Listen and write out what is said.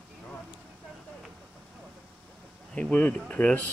Hey, weird, Chris.